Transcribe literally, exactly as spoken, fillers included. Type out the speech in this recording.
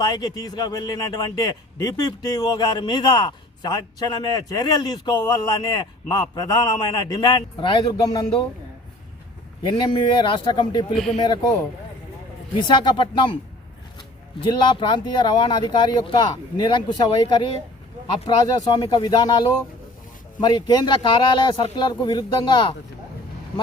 స్థాయికి తీసుకువెళ్ళినటువంటి డిప్యూటీఓ గారి మీద తక్షణమే చర్యలు తీసుకోవాలని మా ప్రధానమైన డిమాండ్. రాయదుర్గం నందు ఎన్ఎంయుఏ రాష్ట్ర కమిటీ పిలుపు మేరకు విశాఖపట్నం జిల్లా ప్రాంతీయ రవాణా అధికారి యొక్క నిరంకుశ వైఖరి, అప్రజాస్వామిక విధానాలు, మరి కేంద్ర కార్యాలయ సర్కులర్కు విరుద్ధంగా.